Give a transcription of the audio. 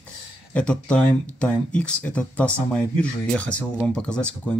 Это TimeX, это та самая биржа. Я хотел вам показать, какой